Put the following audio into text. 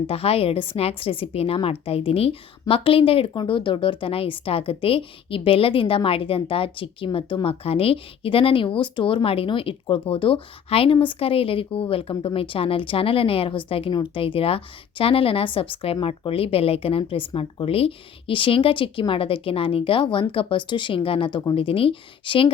ಅಂತಹ ಎರಡು ಸ್ನ್ಯಾಕ್ಸ್ ರೆಸಿಪಿನ ಮಾಡ್ತಾಯಿದ್ದೀನಿ. ಮಕ್ಕಳಿಂದ ಹಿಡ್ಕೊಂಡು ದೊಡ್ಡೋರ್ ತನಕ ಇಷ್ಟ ಆಗುತ್ತೆ. ಈ ಬೆಲ್ಲದಿಂದ ಮಾಡಿದಂಥ ಚಿಕ್ಕಿ ಮತ್ತು ಮಖಾನೆ ಇದನ್ನು ನೀವು ಸ್ಟೋರ್ ಮಾಡಿನೂ ಇಟ್ಕೊಳ್ಬೋದು. ಹಾಯ್, ನಮಸ್ಕಾರ ಎಲ್ಲರಿಗೂ, welcome to my channel. ಚಾನಲನ್ನು ಯಾರು ಹೊಸದಾಗಿ ನೋಡ್ತಾ ಇದ್ದೀರಾ, ಚಾನಲನ್ನು ಸಬ್ಸ್ಕ್ರೈಬ್ ಮಾಡ್ಕೊಳ್ಳಿ, ಬೆಲ್ಲೈಕನನ್ನು ಪ್ರೆಸ್ ಮಾಡ್ಕೊಳ್ಳಿ. ಈ ಶೇಂಗಾ ಚಿಕ್ಕಿ ಮಾಡೋದಕ್ಕೆ ನಾನೀಗ 1 ಕಪ್ಪಷ್ಟು ಶೇಂಗಾನ ತೊಗೊಂಡಿದ್ದೀನಿ. ಶೇಂಗಾ.